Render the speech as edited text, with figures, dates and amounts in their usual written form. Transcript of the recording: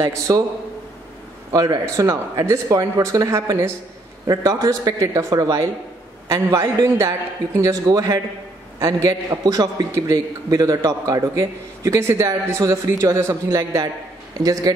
Like so. Alright, so now at this point what's going to happen is you're going to talk to the spectator for a while, and while doing that you can just go ahead and get a push off Pinkybreak below the top card. Okay, you can see that this was a free choice or something like that, and just get